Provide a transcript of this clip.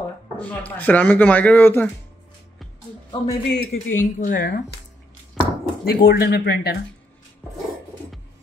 Ceramic तो microwave होता है। और मे बी क्योंकि इंक वगैरह ना, ये गोल्डन में प्रिंट है ना।